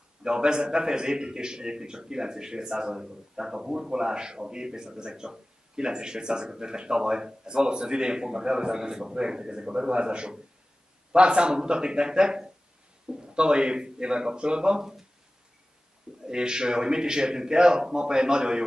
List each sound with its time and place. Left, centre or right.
0.2 s a man's voice: right
16.3 s a man's voice: centre